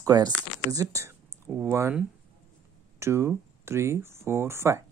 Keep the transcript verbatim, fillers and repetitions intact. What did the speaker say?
Squares, is it? One, two, three, four, five.